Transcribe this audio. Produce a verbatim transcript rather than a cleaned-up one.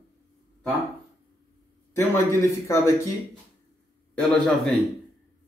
Tá? Tem uma magnificada aqui, ela já vem.